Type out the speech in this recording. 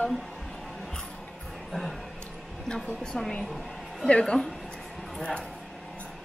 Now focus on me. There we go.